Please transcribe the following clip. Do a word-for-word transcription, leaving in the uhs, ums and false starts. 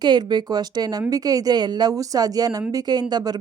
ಇರಬೇಕು ಅಷ್ಟೇ. ನಂಬಿಕೆ ಇದ್ದರೆ ಎಲ್ಲವೂ ಸಾಧ್ಯ. ನಂಬಿಕೆಯಿಂದ ಬರಬೇಕು.